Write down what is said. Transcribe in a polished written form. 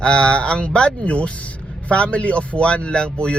Ang bad news, family of one lang po yung